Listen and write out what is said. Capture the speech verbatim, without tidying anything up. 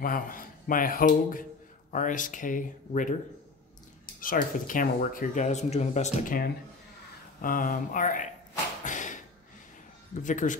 Wow, my Hogue R S K Ritter. Sorry for the camera work here, guys. I'm doing the best I can. Um, all right. Vickers.